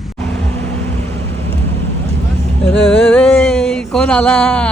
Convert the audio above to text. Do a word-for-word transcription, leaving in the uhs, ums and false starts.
अरे अरे, अरे, कोण आला?